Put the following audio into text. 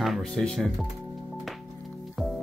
Conversation.